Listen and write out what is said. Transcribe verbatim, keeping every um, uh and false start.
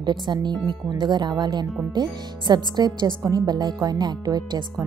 Updates అన్నీ మీకు ముందుగా రావాలి అనుకుంటే సబ్స్క్రైబ్ చేసుకొని బెల్ ఐకాన్ని యాక్టివేట్ చేసుకోండి.